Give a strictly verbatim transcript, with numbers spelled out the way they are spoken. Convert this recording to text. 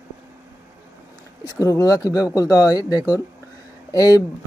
স্ক্রুগুলো কীভাবে খুলতে হয় দেখুন। এই।